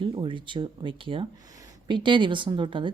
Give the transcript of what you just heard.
ഒഴിച്ച് വയ്ക്കുക. പിറ്റേ ദിവസം തൊട്ടത്.